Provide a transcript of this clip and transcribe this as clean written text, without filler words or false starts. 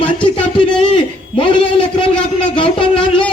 మంచి కంపెనీ 3000 ఎకరాలు కాకుండా గౌతమ్ ల్యాండ్ లో.